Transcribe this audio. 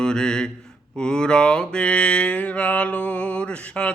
রে পূরবের আলোর।